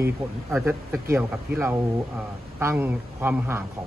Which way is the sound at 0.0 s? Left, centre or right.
Centre.